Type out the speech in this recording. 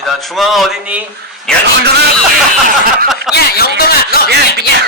중앙아 어딨니? 야, 영동아, 너, 야.